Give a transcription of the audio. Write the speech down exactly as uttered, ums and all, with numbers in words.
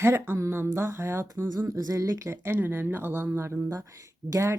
Her anlamda hayatınızın özellikle en önemli alanlarında.